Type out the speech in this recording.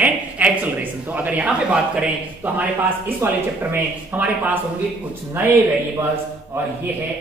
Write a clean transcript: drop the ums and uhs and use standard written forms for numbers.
Acceleration. तो अगर यहां पे बात करें तो हमारे पास इस वाले चैप्टर में हमारे पास होंगे कुछ नए वेरिएबल्स और ये है।